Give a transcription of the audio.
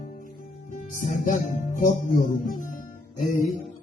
Senden korkmuyorum ey.